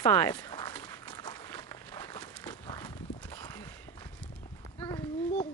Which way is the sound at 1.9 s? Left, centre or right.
Centre.